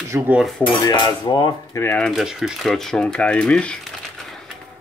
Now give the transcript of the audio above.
Zsugorfóliázva, ilyen rendes füstölt sonkáim is.